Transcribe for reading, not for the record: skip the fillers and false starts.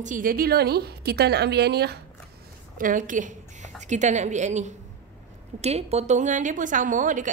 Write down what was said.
Jadi lah ni kita nak ambil yang ni lah. Okey. Kita nak ambil yang ni. Okey, potongan dia pun sama dekat.